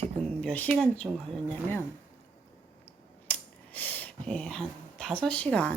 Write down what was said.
지금 몇 시간쯤 걸렸냐면, 예, 한 5시간.